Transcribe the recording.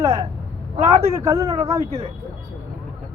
பிளாட்டுக்கு கல் நட தான் விற்குது.